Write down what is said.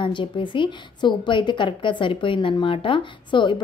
అని చెప్పేసి. సో ఉప్పు అయితే కరెక్ట్గా సరిపోయిందనమాట. సో ఇప్పుడు.